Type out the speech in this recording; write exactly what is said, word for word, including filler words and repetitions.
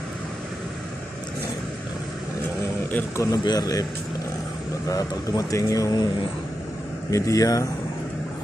Yung aircon ng B R F, baka pag dumating yung media.